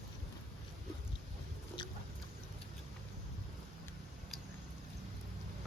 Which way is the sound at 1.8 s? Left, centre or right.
Centre.